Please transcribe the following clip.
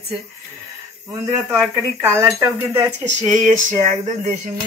বন্ধুরা, তরকারি কালারটাও কিন্তু আজকে সেই এসে একদম দেশি।